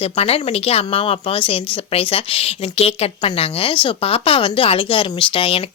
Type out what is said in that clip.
12 மணிக்கு அம்மாவும் அப்பாவும் சேர்ந்து சர்ப்ரைஸாக எனக்கு கேக் கட் பண்ணாங்க. ஸோ பாப்பா வந்து அழுக ஆரம்பிச்சிட்டா. எனக்கு.